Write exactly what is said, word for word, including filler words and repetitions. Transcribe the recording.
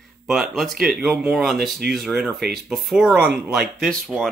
But let's get go more on this user interface. Before on like this one,